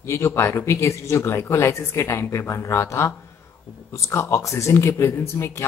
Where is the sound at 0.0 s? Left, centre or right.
Left.